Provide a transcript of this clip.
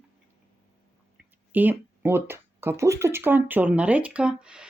І от капусточка, чорна редька.